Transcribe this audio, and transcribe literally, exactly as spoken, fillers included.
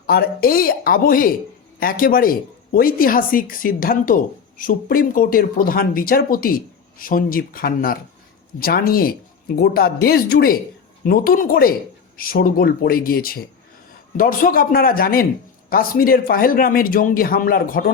আর এই আবহে একেবারে ঐতিহাসিক সিদ্ধান্ত সুপ্রিম কোর্টের প্রধান বিচারপতি সঞ্জীব খান্নার, জানিয়ে গোটা দেশ জুড়ে নতুন করে শোরগোল পড়ে গিয়েছে। দর্শক, আপনারা জানেন কাশ্মীরের পাহেলগ্রামের জঙ্গি হামলার ঘটনা।